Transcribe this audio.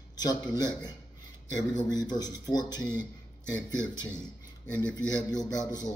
Chapter 11, and we're going to read verses 14 and 15. And if you have your Bibles